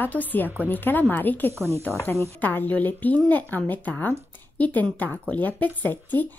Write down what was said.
Sia con i calamari che con i totani. Taglio le pinne a metà, i tentacoli a pezzetti.